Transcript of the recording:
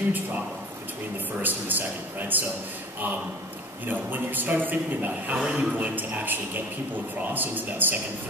Huge drop-off between the first and the second, right? So, when you start thinking about how are you going to actually get people across into that second,